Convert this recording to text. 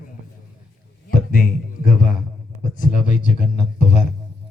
पत्नी गभा वत्सलाबाई जगन्नाथ पवार.